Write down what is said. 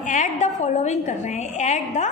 Add the following कर रहे हैं, ऐड the.